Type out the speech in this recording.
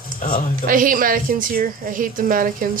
Oh, I hate mannequins here. I hate the mannequins.